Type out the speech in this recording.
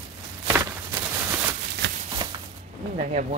And I have one.